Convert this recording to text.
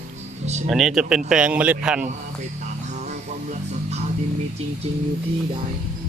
อันนี้จะเป็นแปลงเมล็ดพันธุ์ ไปตามหาความรักศรัทธาที่มีจริง ๆ อยู่ที่ใด